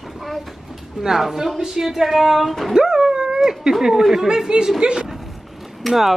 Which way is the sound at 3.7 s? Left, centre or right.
Centre.